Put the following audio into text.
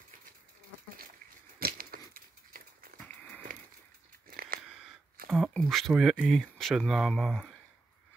A už to je i před náma.